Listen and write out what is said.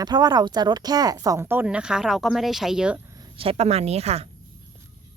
เพราะว่าเราจะรดแค่ 2 ต้นนะคะ เราก็ไม่ได้ใช้เยอะใช้ประมาณนี้ค่ะ